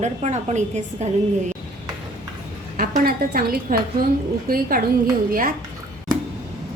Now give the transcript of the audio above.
पण आपण इथेच घालून घेऊया. आपण आता चांगली खळखळून उकळी काढून घेऊयात.